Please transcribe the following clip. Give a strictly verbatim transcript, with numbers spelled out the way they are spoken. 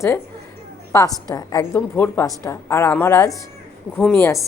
পাঁচটা, একদম ভোর পাঁচটা। আর আমার আজ ঘুমিয়ে আসছে।